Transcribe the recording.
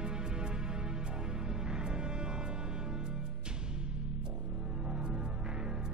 (no speech)